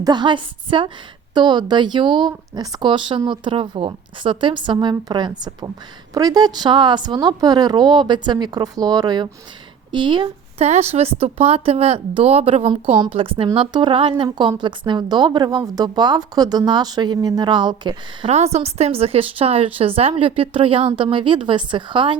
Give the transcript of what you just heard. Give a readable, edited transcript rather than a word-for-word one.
Вдасться, то даю скошену траву за тим самим принципом. Пройде час, воно переробиться мікрофлорою і теж виступатиме добривом комплексним, натуральним комплексним добривом в добавку до нашої мінералки. Разом з тим захищаючи землю під трояндами від висихання.